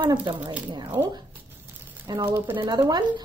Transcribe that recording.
One of them right now. And I'll open another one.